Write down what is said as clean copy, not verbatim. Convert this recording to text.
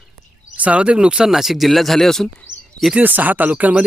सर्वाधिक नुकसान नाशिक जिल्ह्यात झाले असून येथील 6 तालुक्यांमध्ये.